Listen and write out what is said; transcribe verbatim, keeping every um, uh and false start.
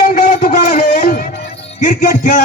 तुका लागेल. क्रिकेट खेळा.